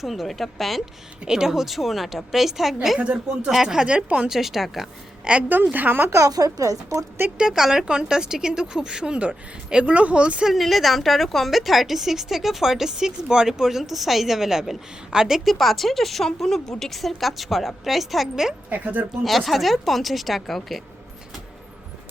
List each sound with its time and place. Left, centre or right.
0.0 s a woman's voice: centre
1.3 s a woman's voice: centre
3.0 s speech: right
3.5 s a woman's voice: centre
3.8 s speech: right
4.3 s a woman's voice: centre
5.2 s a woman's voice: right
5.7 s speech: right
7.3 s speech: centre
9.9 s speech: right
10.4 s a woman's voice: centre
15.5 s a woman's voice: centre
18.7 s speech: right
19.2 s a woman's voice: centre